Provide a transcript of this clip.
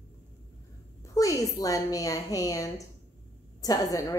Please lend me a hand. Doesn't